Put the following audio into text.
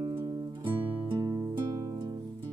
(no speech)